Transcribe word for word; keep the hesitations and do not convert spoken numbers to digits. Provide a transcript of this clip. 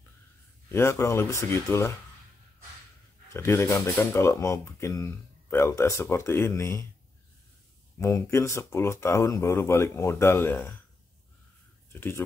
Ya kurang lebih segitulah. Jadi rekan-rekan kalau mau bikin P L T S seperti ini, mungkin sepuluh tahun baru balik modal ya. Jadi cukup.